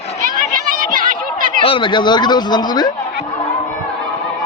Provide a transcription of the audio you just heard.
আর মে গেছে আর কি করছো জানো তুমি?